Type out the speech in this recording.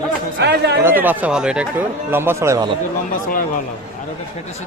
ওটা তো বাচ্চা ভালো, এটা একটু লম্বা ছড়াই ভালো। লম্বা চড়াই ভালো, আর ওটা ফেটে।